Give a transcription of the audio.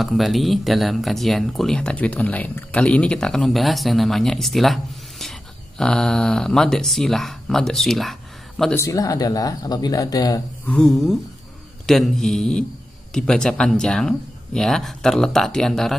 Kembali dalam kajian kuliah tajwid online. Kali ini kita akan membahas yang namanya istilah mad silah. Mad silah. Mad silah adalah apabila ada hu dan hi dibaca panjang, ya, terletak di antara